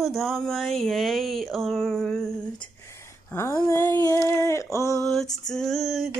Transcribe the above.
I'm a year old. I'm a year old today.